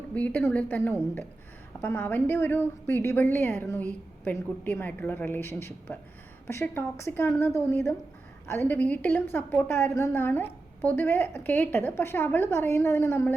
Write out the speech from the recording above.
വീട്ടിനുള്ളിൽ തന്നെ ഉണ്ട്. അപ്പം അവന്റെ ഒരു പിടിവള്ളിയായിരുന്നു ഈ പെൺകുട്ടിയുമായിട്ടുള്ള റിലേഷൻഷിപ്പ്. പക്ഷേ ടോക്സിക് ആണെന്ന് തോന്നിയതും അതിന്റെ വീട്ടിലും സപ്പോർട്ടായിരുന്നെന്നാണ് പൊതുവെ കേട്ടത്. പക്ഷെ അവൾ പറയുന്നതിന് നമ്മൾ